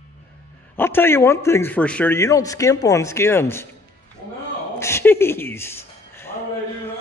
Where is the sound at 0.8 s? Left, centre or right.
Centre.